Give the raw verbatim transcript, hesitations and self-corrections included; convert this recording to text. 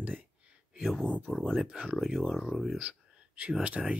Y yo, bueno, pues vale, pero se lo llevo al Rubius. Si va a estar allí.